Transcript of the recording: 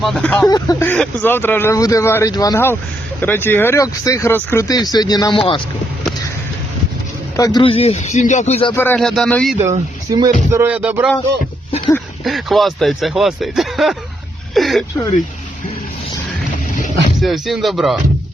Завтра вже буде варити мангал. Коротше, Ігорьок всіх розкрутив сьогодні на маску. Так, друзі, всім дякую за перегляд даного відео. Всім миру, здоров'я, добра. Хвастається, хвастається. Шурік. Все, всім добра.